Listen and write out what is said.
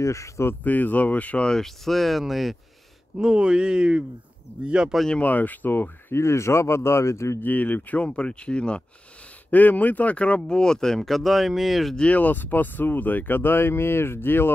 Что ты завышаешь цены. Ну и я понимаю, что или жаба давит людей, или в чем причина. И мы так работаем, когда имеешь дело с посудой, когда имеешь дело.